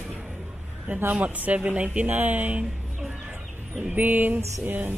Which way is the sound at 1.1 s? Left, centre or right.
Right.